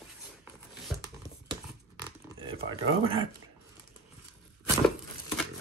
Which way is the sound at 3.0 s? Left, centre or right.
Centre.